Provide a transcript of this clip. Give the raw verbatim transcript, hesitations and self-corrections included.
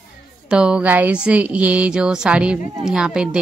तो गाइस ये जो साड़ी यहाँ पे।